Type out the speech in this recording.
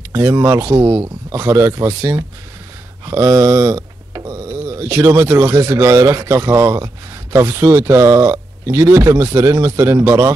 הם הלכו אחרי הכבשים. קילומטר וחצי בערך, ככה תפסו גילו את המיסטר N, מיסטר N ברח.